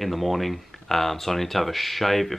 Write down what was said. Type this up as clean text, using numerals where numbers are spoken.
In the morning. So I need to have a shave.